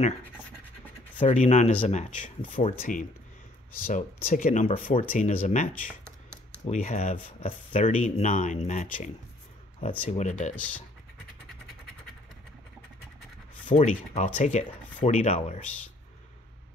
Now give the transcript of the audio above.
39 is a match, and 14. So ticket number 14 is a match. We have a 39 matching. Let's see what it is. 40. I'll take it. $40.